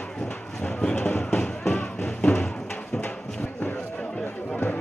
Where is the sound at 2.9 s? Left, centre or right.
Centre.